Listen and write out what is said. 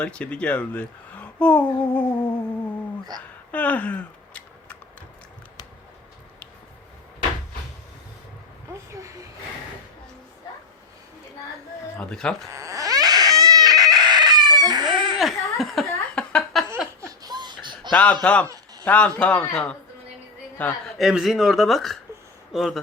Kedi geldi. Oo. Ah. Günaydın. Hadi kalk. Tamam. Tamam. Kızımın emziğini Tamam. ver. Emziğin orada bak. Orada.